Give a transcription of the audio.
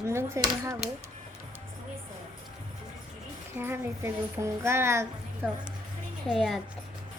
검정색을 하고 하늘색을 번갈아서 해야 돼.